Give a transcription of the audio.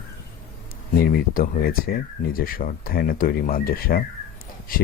নির্মিত হয়েছে নিজস্ব অর্থায়নে তৈরি মাদ্রাসা।